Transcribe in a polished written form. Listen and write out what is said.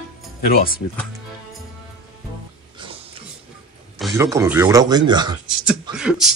데려왔습니다. 너 이럴 거면 왜 오라고 했냐? 진짜.